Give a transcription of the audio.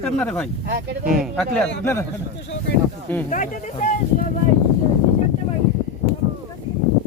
না রে ভাই। ক্লিয়ার না।